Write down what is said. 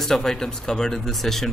List of items covered in this session.